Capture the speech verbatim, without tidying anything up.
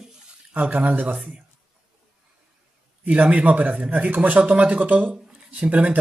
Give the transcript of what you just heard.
al canal de vacío. Y la misma operación. Aquí, como es automático todo, simplemente